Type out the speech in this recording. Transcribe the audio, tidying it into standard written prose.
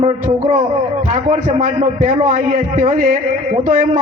છોકરો ઠાકોર સમાજનો પહેલો આઈએએસ થયો છે. હું તો એમ.